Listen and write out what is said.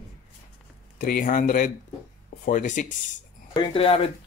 346. So, yung 300.